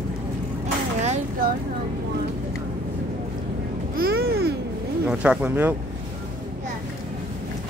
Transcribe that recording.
You want chocolate milk? Yeah.